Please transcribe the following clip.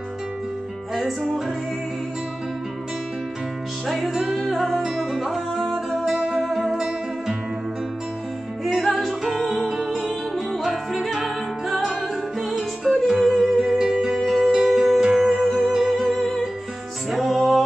És um rio cheio de água lavada e dás rumo à fragata que escolhi.